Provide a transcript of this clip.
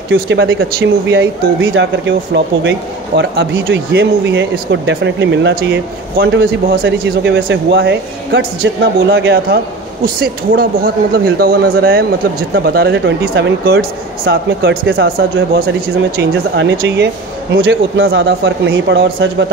कि उसके बाद एक अच्छी मूवी आई तो भी जा करके वो फ्लॉप हो गई, और अभी जो ये मूवी है इसको डेफिनेटली मिलना चाहिए। कंट्रोवर्सी बहुत सारी चीज़ों के वजह से हुआ है, कट्स जितना बोला गया था उससे थोड़ा बहुत मतलब हिलता हुआ नजर आया। मतलब जितना बता रहे थे 27 कट्स, साथ में कट्स के साथ साथ जो है बहुत सारी चीज़ों में चेंजेस आने चाहिए, मुझे उतना ज़्यादा फ़र्क नहीं पड़ा। और सच बता।